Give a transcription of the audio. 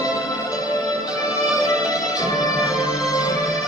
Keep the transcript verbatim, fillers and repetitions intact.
(no speech)